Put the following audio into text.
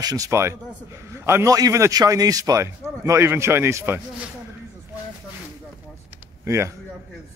Russian spy. I'm not even a Chinese spy. Not even Chinese spy. You understand the reasons why I'm telling you that once. Yeah. We are.